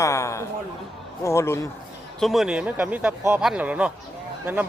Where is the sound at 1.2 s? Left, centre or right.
Centre.